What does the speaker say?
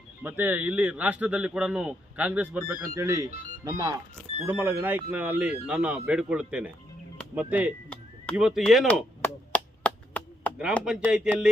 ಮತ್ತು ಇಲ್ಲಿ ರಾಷ್ಟ್ರದಲ್ಲಿ ಕೂಡ ಕಾಂಗ್ರೆಸ್ ಬರಬೇಕಂತೇಳಿ ನಮ್ಮ ಕುಡುಮಲ ವಿನಾಯಕನಲ್ಲಿ ನಾನು ಬೇಡಿಕೊಳ್ಳುತ್ತೇನೆ. ಮತ್ತು ಇವತ್ತು ಏನು ಗ್ರಾಮ ಪಂಚಾಯಿತಿಯಲ್ಲಿ.